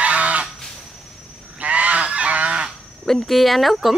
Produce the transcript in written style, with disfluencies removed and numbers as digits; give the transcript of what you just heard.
Bên kia anh Út cũng